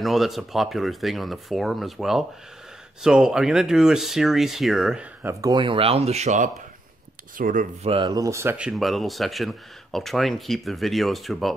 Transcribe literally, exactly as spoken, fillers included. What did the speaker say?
Know that's a popular thing on the forum as well. So I'm gonna do a series here of going around the shop, sort of uh, little section by little section. I'll try and keep the videos to about